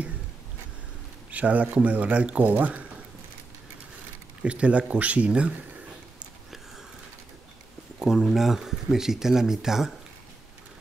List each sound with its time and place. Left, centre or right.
1.3 s speech: right
4.4 s speech: centre
8.0 s speech: centre